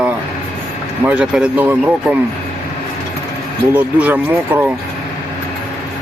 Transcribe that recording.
Майже перед Новим роком було дуже мокро.